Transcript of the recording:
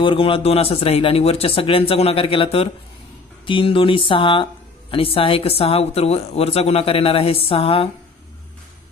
वर्गमुळात 2 असंच राहील आणि वरच्या सगळ्यांचा गुणाकार केला तर 3 2 6 आणि 6 1 6, तर वरचा गुणाकार येणार आहे 6.